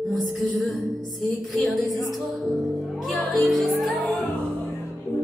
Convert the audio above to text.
Moi, ce que je veux, c'est écrire des histoires qui arrivent jusqu'à vous.